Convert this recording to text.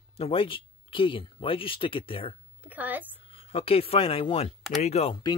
Now, Keagan, why'd you stick it there? Because. Okay, fine, I won. There you go.